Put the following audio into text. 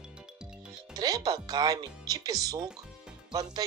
Треба камінь чи пісок.